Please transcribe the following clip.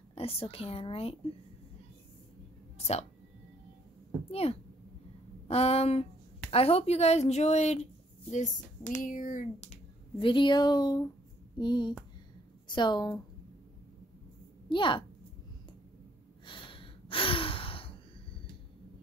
I still can, right? So, yeah. I hope you guys enjoyed this weird video. So, yeah.